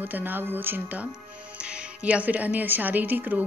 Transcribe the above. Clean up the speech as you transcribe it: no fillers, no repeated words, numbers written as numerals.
तनाव हो, चिंता या फिर अन्य शारीरिक रोग।